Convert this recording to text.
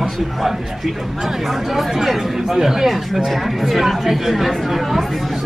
Yeah.